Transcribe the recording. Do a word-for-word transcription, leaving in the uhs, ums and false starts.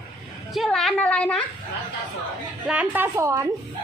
ชื่อร้านอะไรนะ ร้านตาสอน